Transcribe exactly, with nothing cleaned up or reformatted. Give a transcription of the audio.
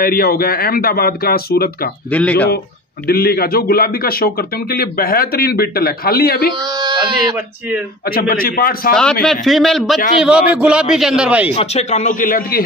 Area हो गया, अहमदाबाद का, सूरत का, दिल्ली का, दिल्ली का, जो गुलाबी का शौक करते हैं उनके लिए बेहतरीन बीटल है। खाली है अभी? खाली है, बच्ची है। अच्छा, बच्ची पार्ट साथ में फीमेल बच्ची, वो भी गुलाबी के अंदर भाई, अच्छे कानों की लेंथ की।